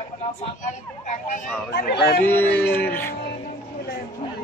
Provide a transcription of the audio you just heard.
Are you ready?